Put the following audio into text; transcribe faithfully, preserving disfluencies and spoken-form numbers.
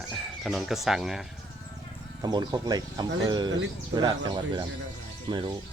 ถนนกระสังนะ ตำบลโคกเหล็กอำเภอบุรีรัมย์จังหวัดบุรีรัมย์ ไม่รู้